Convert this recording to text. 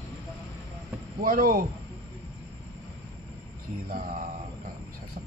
Waduh. Gila, nggak bisa.